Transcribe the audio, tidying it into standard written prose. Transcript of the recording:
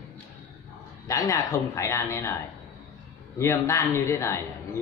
Đáng ra không phải đan thế này, nghiêm đan như thế này.